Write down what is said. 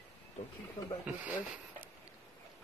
Don't you come back this way.